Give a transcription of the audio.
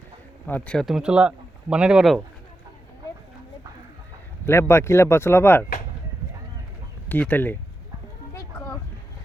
আচ্ছা, তুমি চুলা বানাইতে পারো? লেপবা কি লেপবা চুলা আবার কি তাহলে? দেখো।